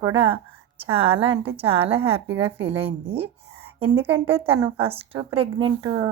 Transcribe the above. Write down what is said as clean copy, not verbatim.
కూడా చాలా అంటే చాలా హ్యాపీగా ఫీల్ అయింది. ఎందుకంటే తను ఫస్ట్ ప్రెగ్నెంట్.